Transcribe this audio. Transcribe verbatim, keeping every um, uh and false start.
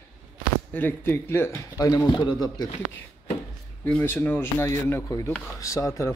Elektrikli ayna motor adapte ettik. Düğmesini orijinal yerine koyduk. Sağ taraf.